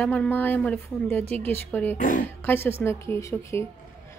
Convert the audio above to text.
আমার মা আমার ফোন দিয়ে জিজ্ঞেস করে, খাইছস নাকি সখী?